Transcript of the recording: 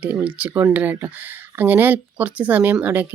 വിളിച്ച് കൊണ്ടുവരാം കേട്ടോ. അങ്ങനെ കുറച്ച് സമയം അവിടെയൊക്കെ.